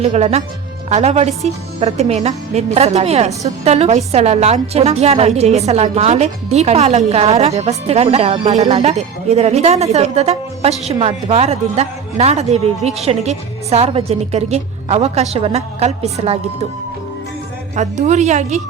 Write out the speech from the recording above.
ಕಲ್ಲುಗಳನ್ನು ಅಳವಡಿಸಿ ಪ್ರತಿಮೆಯನ್ನ ನಿರ್ಮಿಸಲಾಗಿದೆ. ಸುತ್ತಲೂ ಹೊಯ್ಸಳ ಲಾಂಛನ, ಉದ್ಯಾನ ನಿರ್ಮಿಸಲಾಗಿದ್ದು, ಮಾಲೆ, ದೀಪಾಲಂಕಾರದ ವ್ಯವಸ್ಥೆ ಕೂಡ ಮಾಡಲಾಗಿದೆ. ಇದರಲ್ಲಿ ವಿಧಾನಸೌಧದ ಪಶ್ಚಿಮ ದ್ವಾರದಿಂದ ನಾಡದೇವಿ ವೀಕ್ಷಣೆಗೆ ಸಾರ್ವಜನಿಕರಿಗೆ ಅವಕಾಶವನ್ನ ಕಲ್ಪಿಸಲಾಗಿತ್ತು. ಅದ್ದೂರಿಯಾಗಿ.